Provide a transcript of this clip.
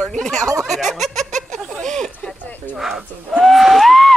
Learning now.